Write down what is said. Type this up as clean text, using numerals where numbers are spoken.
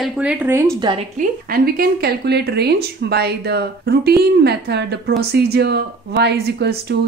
Calculate range directly, and we can calculate range by the routine method, the procedure y is equals to